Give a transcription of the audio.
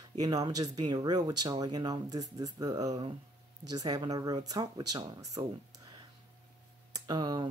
You know, I'm just being real with y'all. You know, just having a real talk with y'all. So,